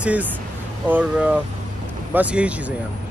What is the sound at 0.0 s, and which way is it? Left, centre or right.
Speech, centre.